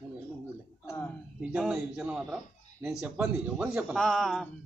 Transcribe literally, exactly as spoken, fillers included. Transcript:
నిజంగా ఈ విషయంలో మాత్రం నేను చెప్పండి, ఎవరికి చెప్పను. ఆ.